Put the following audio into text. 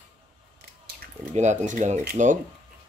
Lagyan natin sila ng itlog.